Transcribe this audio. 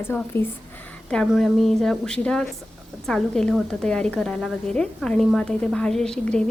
Office, त्यामुळे आम्ही जरा उशिराच चालू केलं होतं तयारी करायला वगैरे. आणि मग आता इथे भाजीची ग्रेव्ही.